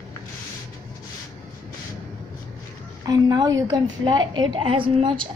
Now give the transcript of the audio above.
And now you can fly it as much